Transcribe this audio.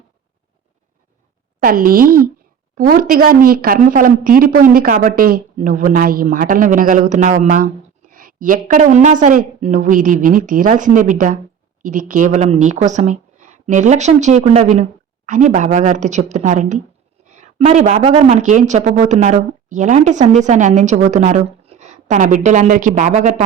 తల్లి, పూర్తిగా నీ కర్మఫలం తీరిపోయింది కాబట్టే నువ్వు నా ఈ మాటలను వినగలుగుతున్నావమ్మా. ఎక్కడ ఉన్నా సరే నువ్వు ఇది విని తీరాల్సిందే బిడ్డ. ఇది కేవలం నీకోసమే, నిర్లక్ష్యం చేయకుండా విను అని బాబాగారితో చెప్తున్నారండి. మరి బాబాగారు మనకేం చెప్పబోతున్నారో, ఎలాంటి సందేశాన్ని అందించబోతున్నారో తన బిడ్డలందరికీ బాబాగారు.